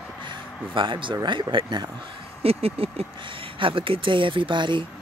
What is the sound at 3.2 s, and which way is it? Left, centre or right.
Speech, right.